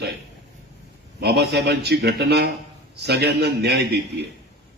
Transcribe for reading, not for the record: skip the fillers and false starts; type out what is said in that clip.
आहे. बाबासाहेबांची घटना सगळ्यांना न्याय देते.